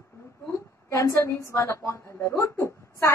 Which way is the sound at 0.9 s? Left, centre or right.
Left.